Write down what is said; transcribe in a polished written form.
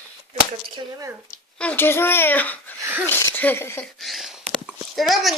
이렇게 어떻게 하냐면 죄송해요. 여러분.